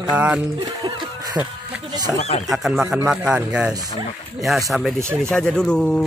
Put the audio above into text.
Akan makan-makan guys. Ya, sampai di sini saja dulu.